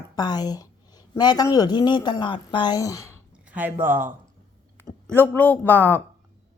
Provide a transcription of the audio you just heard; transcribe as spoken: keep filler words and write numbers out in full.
ไป แม่ต้องอยู่ที่นี่ตลอดไป ใครบอก ลูกๆบอก